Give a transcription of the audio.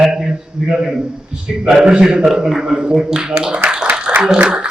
చేయాల్సిందిగా నేను district administration తరఫున మిమ్మల్ని కోరుకుంటున్నాను. సో.